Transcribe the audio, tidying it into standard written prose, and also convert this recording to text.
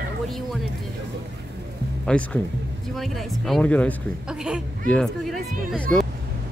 What do you want to do? Ice cream. Do you want to get ice cream? I want to get ice cream. Okay. Yeah. Let's go get ice cream then. Let's go.